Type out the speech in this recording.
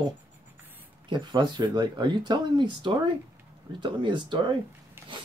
Get frustrated. Like, are you telling me a story? Are you telling me a story?